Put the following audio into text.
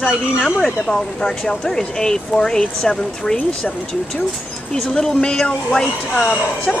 ID number at the Baldwin Park Shelter is A4873722. He's a little male white 7.